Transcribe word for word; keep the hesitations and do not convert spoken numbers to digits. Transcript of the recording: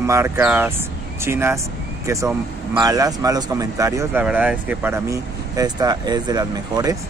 Marcas chinas que son malas, malos comentarios. La verdad es que para mí esta es de las mejores.